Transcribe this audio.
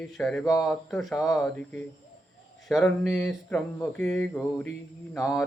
সর্বার্থ সাধিকে শরণ্যে ত্র্যম্বকে Gauri.